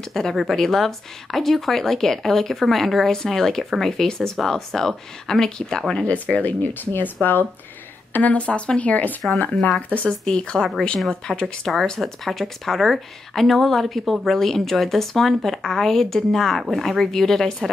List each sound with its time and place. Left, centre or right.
0.1 s speech: centre
6.0 s speech: left
9.9 s speech: centre